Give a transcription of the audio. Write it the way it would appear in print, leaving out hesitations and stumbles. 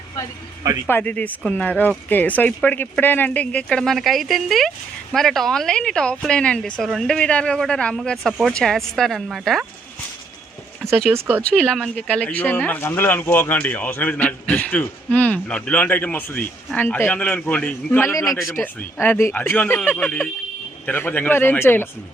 10. 10 తీసుకున్నారు. Okay. So ఇప్పటికిప్పుడేనండి. ఇంక ఇక్కడ మనకి అయితుంది మరి అటు ఆన్లైన్, ఇటు ఆఫ్లైన్ అండి. సో రెండు విధాలుగా కూడా రాము గారు సపోర్ట్ చేస్తారనమాట. సో చూసుకోవచ్చు ఇలా మనకి కలెక్షన్. అయ్యో, మనకు అందులో అనుకోకండి, అవసరమైతే నెక్స్ట్ లడ్డు లాంటి ఐటమ్ వస్తుంది. అంతే. అది అందులో అనుకోండి, ఇంకా మళ్ళీ లడ్డు లాంటి ఐటమ్ నెక్స్ట్ వస్తుంది. అది. అది అందులో అనుకోండి, తిరుపతి వెంకటేశ్వర ఐటమ్ వస్తుంది.